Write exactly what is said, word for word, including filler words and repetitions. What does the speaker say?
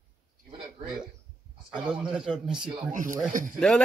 Give it a grade. I don't let out my secret to eh. No.